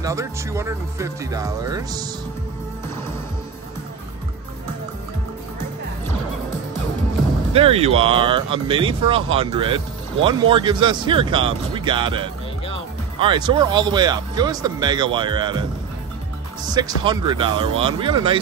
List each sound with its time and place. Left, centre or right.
0.0 s speech: centre
7.5 s speech: centre
16.6 s speech: centre